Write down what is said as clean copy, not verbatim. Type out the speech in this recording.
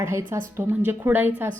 काढायचा असतो, म्हणजे खुडायचा असतो.